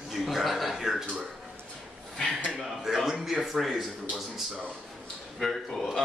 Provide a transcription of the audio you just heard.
You gotta adhere to it. Fair enough. There wouldn't be a phrase if it wasn't so. Very cool.